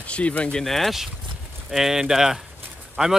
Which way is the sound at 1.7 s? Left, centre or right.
Centre.